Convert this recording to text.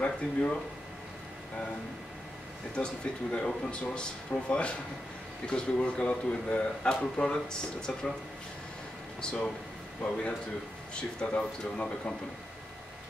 Interactive Bureau. It doesn't fit with the open source profile because we work a lot with Apple products, etc. So, well, we have to shift that out to another company.